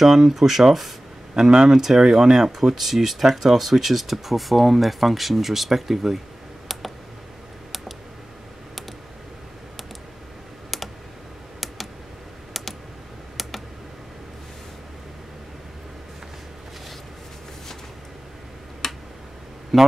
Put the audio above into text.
On, push off, and momentary on outputs use tactile switches to perform their functions respectively. Not